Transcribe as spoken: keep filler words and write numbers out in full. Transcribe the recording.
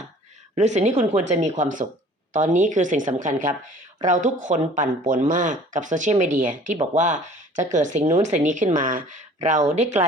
หรือสิ่งที่คุณควรจะมีความสุข ตอนนี้คือสิ่งสำคัญครับ เราทุกคนปั่นป่วนมากกับโซเชียลมีเดียที่บอกว่าจะเกิดสิ่งนู้นสิ่งนี้ขึ้นมา เราได้กลาย